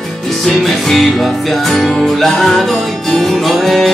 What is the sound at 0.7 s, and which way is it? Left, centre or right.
Music, centre.